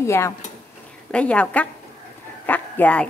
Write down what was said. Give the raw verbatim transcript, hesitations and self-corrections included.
Dao, lấy dao cắt, cắt dài.